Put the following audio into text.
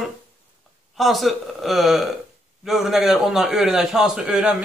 Hansı dövrünə qədər ondan öyrənək, hansını öyrənməyək.